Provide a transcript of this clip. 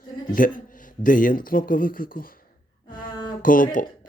Де є кнопка виклику? Коло.